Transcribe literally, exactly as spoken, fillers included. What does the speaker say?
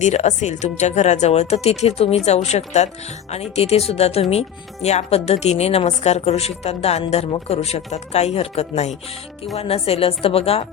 असेल तुमच्या घराजवळ तर तिथे तुम्ही जाऊ शकतात आणि तिथे सुद्धा तुम्ही या पद्धतीने नमस्कार करू शकतात, दानधर्म करू शकतात, काही हरकत नाही. किंवा नसेलच तर बघा.